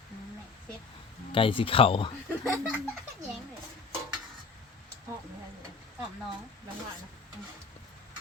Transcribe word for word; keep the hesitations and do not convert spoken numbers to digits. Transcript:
แม่เซ็ต ไก่สิเข่า แย้งเลย ออกไม่ได้เลย หอมน้อง น้องหวานนะ